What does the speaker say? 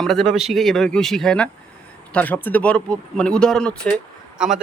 আমরা যেভাবে শিখাই এভাবে কেউ শিখায় না। তার সবচেয়ে বড় মানে উদাহরণ হচ্ছে আমাদের।